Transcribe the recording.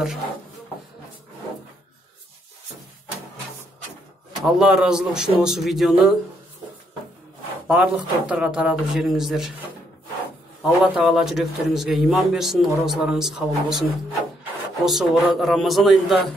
Алла разылығы үшін осы видеоны барлық топтарға таратып жіберіңіздер. Алла тағала жүректеріңізге иман берсін, оразаларыңыз қабыл болсын. Осы Рамазан айында.